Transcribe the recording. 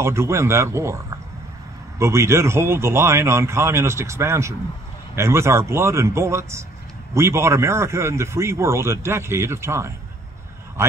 To win that war. But we did hold the line on communist expansion, and with our blood and bullets, we bought America and the free world a decade of time. I